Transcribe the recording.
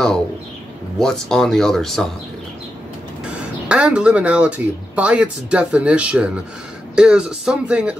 What's on the other side. And liminality, by its definition, is something